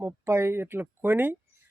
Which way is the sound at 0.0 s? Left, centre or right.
Right.